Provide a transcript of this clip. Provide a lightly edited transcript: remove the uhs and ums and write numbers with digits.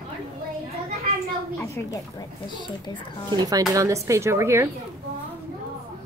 I forget what this shape is called. Can you find it on this page over here?